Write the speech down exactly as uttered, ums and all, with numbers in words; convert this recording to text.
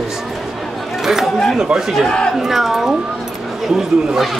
Wait, so who's doing the varsity game? No. Who's doing the varsity?